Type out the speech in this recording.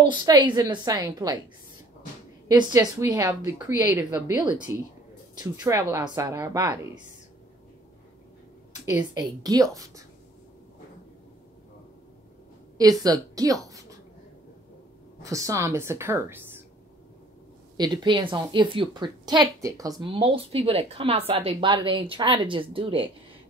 Stays in the same place. It's just we have the creative ability to travel outside our bodies. It's a gift. It's a gift. For some, it's a curse. It depends on if you're protected, because most people that come outside their body, they ain't trying to just do that.